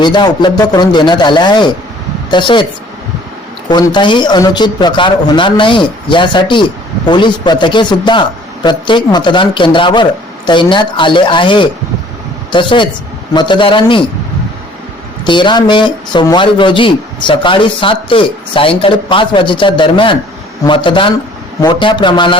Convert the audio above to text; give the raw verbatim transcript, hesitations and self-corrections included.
सुविधा उपलब्ध करून देण्यात आल्या आहे. तसेच कोणताही अनुचित प्रकार होणार नाही यासाठी पोलीस पथके सुद्धा प्रत्येक मतदान केंद्रावर तैनात आले आहे. तसेच मतदारांनी तेरा मे सोमवारी रोजी सकाळी सात ते सायंकाळी पाच वाजेच्या दरम्यान मतदान मोठ्या प्रमाणात.